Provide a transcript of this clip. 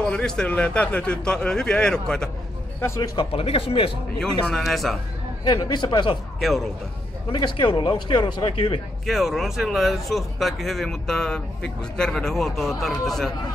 Risteilylle ja täältä löytyy hyviä ehdokkaita. Tässä on yksi kappale. Mikäs sun mies on? Junnonen Esa. En, missä päin sä oot? Keuruulta. No mikäs Keuruulla? Onko Keuruussa kaikki hyvin? Keuru on sillä suht kaikki hyvin, mutta pikkusen terveydenhuoltoa tarvittaessa.